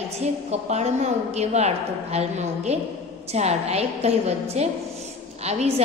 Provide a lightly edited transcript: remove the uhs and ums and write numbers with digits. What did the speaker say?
છે, કપાળમાં ઉગે વાળ તો ભાલમાં ઉગે ઝાડ. આ એક કહેવત છે. આવી જ.